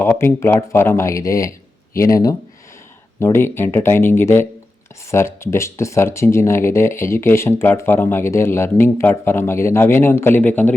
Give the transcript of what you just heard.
Shopping platform ಆಗಿದೆ. ಏನೇನು ನೋಡಿ, ಎಂಟರ್ಟೈನಿಂಗ್ ಇದೆ, best search engine ಆಗಿದೆ, ಎಜುಕೇಷನ್ ಪ್ಲಾಟ್ಫಾರಮ್ ಆಗಿದೆ, ಲರ್ನಿಂಗ್ ಪ್ಲಾಟ್ಫಾರಮ್ ಆಗಿದೆ. ನಾವೇನೇ ಒಂದು ಕಲಿಬೇಕಂದ್ರೆ.